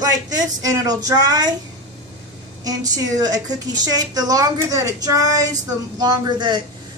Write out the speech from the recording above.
Like this, and it'll dry into a cookie shape. The longer that it dries, the longer that